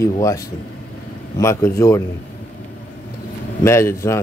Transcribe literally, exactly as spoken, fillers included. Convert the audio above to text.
Washington, Michael Jordan, Magic Johnson.